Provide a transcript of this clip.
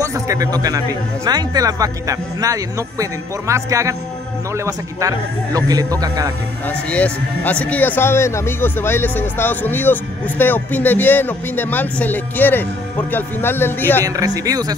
Cosas que te tocan a ti. Nadie te las va a quitar. Nadie, no pueden. Por más que hagan, no le vas a quitar lo que le toca a cada quien. Así es. Así que ya saben, amigos de Bailes en Estados Unidos, usted opine bien, opine mal, se le quiere, porque al final del día... Y bien recibidos.